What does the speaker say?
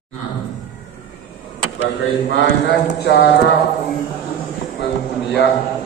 Bagaimana cara untuk menguliah?